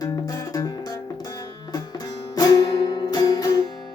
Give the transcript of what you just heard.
(no speech)